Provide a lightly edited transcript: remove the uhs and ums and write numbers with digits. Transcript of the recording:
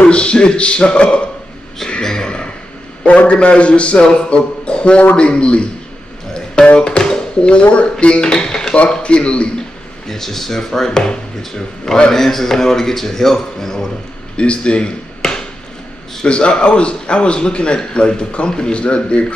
Shit, y'all. Shit been going on. Organize yourself accordingly. Hey. According fuckingly. Get yourself right, man. Get your finances in order. Get your health in order. This thing. Because I was looking at like the companies that they're